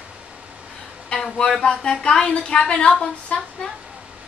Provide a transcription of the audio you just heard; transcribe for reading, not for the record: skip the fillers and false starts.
And what about that guy in the cabin up on South Mountain?